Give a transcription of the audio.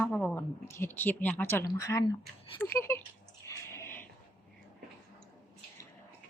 เฮ็ดคลิป ย้านเขาเจ้ารำคาญเนาะ